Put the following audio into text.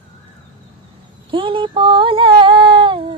கிளி போல.